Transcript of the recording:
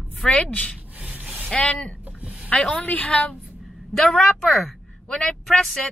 Fridge, and I only have the wrapper. When I press it,